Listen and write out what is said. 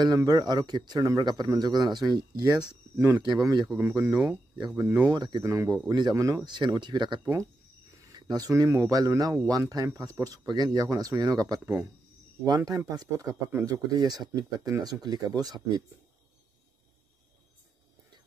Mobile number aro captcha number gapatman·jokode na·song yes, no nikengbamo, iako gimikko no, iakoba no dake donangbo. Uni ja·mano send OTP dakatbo. Na·songni mobile-ona one time password sokbagen, iako na·song iano gapatbo. One time password gapatman·jokode ia submit button na·song click ka·bo, submit.